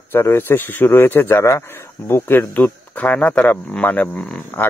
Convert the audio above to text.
রয়েছে, শিশু রয়েছে, যারা বুকের দুধ খায় না, তারা মানে।